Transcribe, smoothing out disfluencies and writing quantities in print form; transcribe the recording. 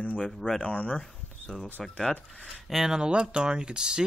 With red armor, so it looks like that. And on the left arm, you can see.